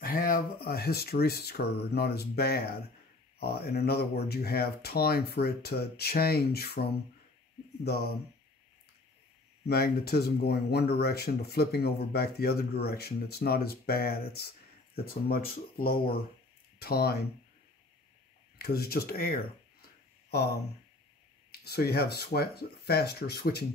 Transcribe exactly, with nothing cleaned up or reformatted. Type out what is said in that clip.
have a hysteresis curve, not as bad. Uh, and in other words, you have time for it to change from the magnetism going one direction to flipping over back the other direction. It's not as bad. It's, it's a much lower time because it's just air. Um, so you have sw- faster switching.